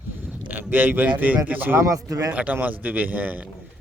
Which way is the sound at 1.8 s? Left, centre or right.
Right.